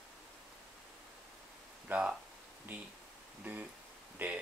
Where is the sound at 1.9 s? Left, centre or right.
Right.